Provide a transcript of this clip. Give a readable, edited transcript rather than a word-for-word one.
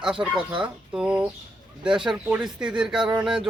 আসার কথা। তো দেশের পরিস্থিতির কারণে।